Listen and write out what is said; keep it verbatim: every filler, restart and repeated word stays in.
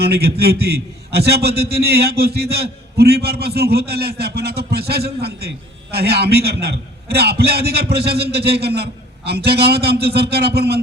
घेतली होती. अशा पद्धतीने ह्या गोष्टी जर पूर्वीपारपासून होत आल्या असत्या, पण आता प्रशासन सांगते का हे आम्ही करणार. अरे, आपले अधिकार प्रशासन कसे करणार? आमच्या गावात आमचं सरकार आपण.